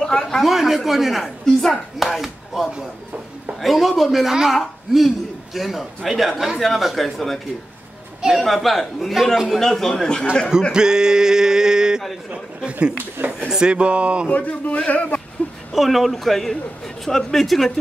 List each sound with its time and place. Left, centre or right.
0.0 s speech: centre
0.4 s a man's voice: centre
1.4 s a man's voice: centre
10.7 s speech: centre
12.3 s speech: right
14.3 s a man's voice: left
15.7 s a man's voice: centre